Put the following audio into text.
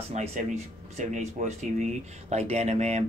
Like 78 Sports TV, like Dan the Man.